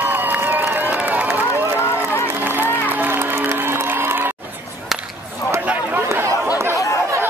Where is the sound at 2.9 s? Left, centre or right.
Right.